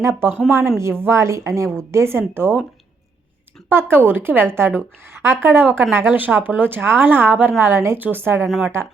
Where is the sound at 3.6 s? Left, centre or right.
Right.